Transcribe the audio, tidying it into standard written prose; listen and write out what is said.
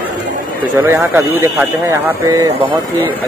तो चलो यहाँ का व्यू दिखाते हैं। यहाँ पे बहुत ही।